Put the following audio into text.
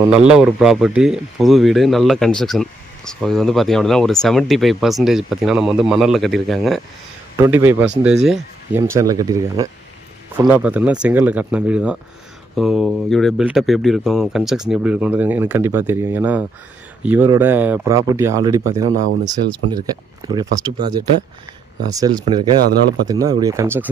நல்ல ஒரு ப்ராப்பர்ட்டி, புது வீடு, நல்ல கன்ஸ்ட்ரக்ஷன். ஸோ இது வந்து பார்த்திங்க அப்படின்னா ஒரு 75% பார்த்திங்கன்னா நம்ம வந்து மணலில் கட்டியிருக்காங்க. 25% எம்சாண்டில் கட்டியிருக்காங்க. ஃபுல்லாக பார்த்தீங்கன்னா செங்கல்ல கட்டின வீடு தான். ஸோ இவருடைய பில்டப் எப்படி இருக்கும், கன்ஸ்ட்ரக்ஷன் எப்படி இருக்கும்ன்றது எனக்கு கண்டிப்பாக தெரியும். ஏன்னா இவரோட ப்ராப்பர்ட்டி ஆல்ரெடி பார்த்திங்கன்னா நான் ஒன்று சேல்ஸ் பண்ணியிருக்கேன். இவருடைய ஃபஸ்ட்டு ப்ராஜெக்டை நான் சேல்ஸ் பண்ணியிருக்கேன். அதனால் பார்த்திங்கன்னா இவருடைய கன்ஸ்ட்ரக்ஷன்.